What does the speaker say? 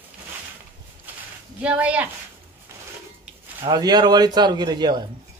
जेवा या. आज यारवाळी चालू केलं जेवाय.